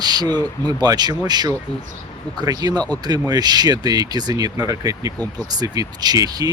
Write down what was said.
Ми бачимо, що Україна отримує ще деякі зенітно-ракетні комплекси від Чехії.